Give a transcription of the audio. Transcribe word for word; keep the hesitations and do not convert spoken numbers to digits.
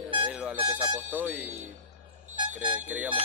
Es a lo que se apostó y cre- creíamos.